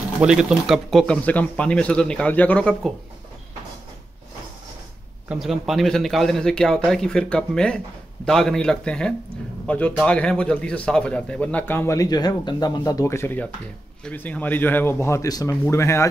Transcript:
बोले कि तुम कप को कम से कम पानी में से तो निकाल दिया करो, कप को कम से कम पानी में से निकाल देने से क्या होता है कि फिर कप में दाग नहीं लगते हैं और जो दाग हैं वो जल्दी से साफ़ हो जाते हैं, वरना काम वाली जो है वो गंदा मंदा धो के चली जाती है। बेबी सिंह हमारी जो है वो बहुत इस समय मूड में है आज।